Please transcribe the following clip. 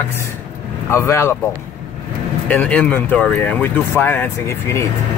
Available in inventory, and we do financing if you need.